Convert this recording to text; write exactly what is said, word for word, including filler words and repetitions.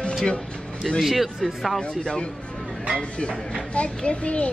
Chip. The chips is salty though.